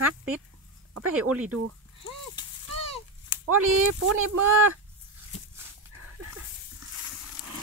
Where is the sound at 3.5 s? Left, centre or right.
Right.